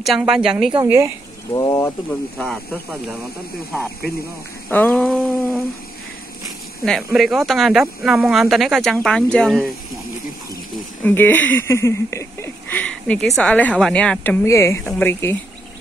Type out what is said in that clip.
Kacang panjang nika nggih. Mboten, mboten dados panjang wonten teng Sabin nika. Oh. Nek mriko teng andhap namung antene kacang panjang. Nggih, nek mriki buntus. Nggih. Niki soalnya hawane adem nggih teng mriki.